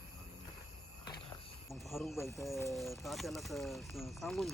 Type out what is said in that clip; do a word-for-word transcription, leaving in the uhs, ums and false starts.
मग फारुख भाई तर तात्याला तर सांगून.